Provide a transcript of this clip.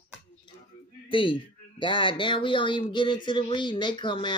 Thief. God damn, we don't even get into the reading. They come out.